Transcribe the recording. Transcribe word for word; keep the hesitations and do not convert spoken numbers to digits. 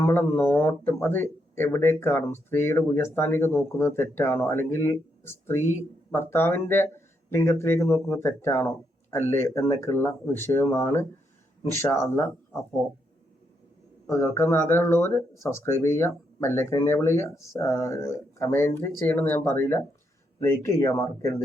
നമ്മളെ നോട്ടം അത് എവിടേക്കാണ്? സ്ത്രീയുടെ ഗുഹ്യസ്ഥാനിലേക്ക് നോക്കുന്നത് തെറ്റാണോ, അല്ലെങ്കിൽ സ്ത്രീ ഭർത്താവിന്റെ ലിംഗത്തിലേക്ക് നോക്കുന്നത് തെറ്റാണോ അല്ലേ എന്നൊക്കെയുള്ള വിഷയമാണ് ഇൻഷാ അള്ളാ. അപ്പോൾ അത് കേൾക്കാൻ ആഗ്രഹമുള്ളവർ സബ്സ്ക്രൈബ് ചെയ്യുക, bell icon enable ചെയ്യുക, കമൻറ്റ് ചെയ്യണമെന്ന് ഞാൻ പറയില്ല, ലൈക്ക് ചെയ്യാൻ മറക്കരുത്.